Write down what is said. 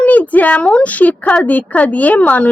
উনি যেমন শিক্ষা দীক্ষা দিয়ে মানুষ।